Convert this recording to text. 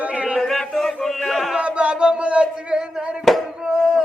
ఇల్లు కట్టుకున్నా. మా బాబమ్మ చచ్చిపోయిందని కొడుకు.